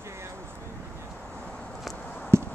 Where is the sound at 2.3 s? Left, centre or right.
Right.